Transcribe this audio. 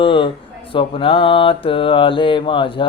स्वप्नात आले माझ्या.